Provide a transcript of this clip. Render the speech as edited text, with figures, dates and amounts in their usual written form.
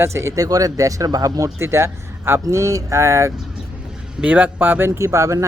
আছে, এতে করে দেশের ভাবমূর্তিটা আপনি বিভাগ পাবেন কি পাবেন না।